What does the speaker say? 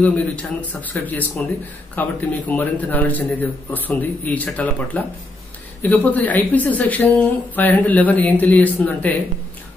మీరు channel subscribe చేసుకోండి. కాబట్టి మీకు మరింత నాలెడ్జ్ అనేది వస్తుంది ఈ చట్టాల పట్ల. ఇకపోతే ఐపీసీ సెక్షన్ 511 ఏం తెలియజేస్తుందంటే,